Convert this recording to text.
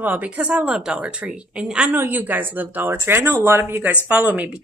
All, because I love Dollar Tree, and I know you guys love Dollar Tree. I know a lot of you guys follow me.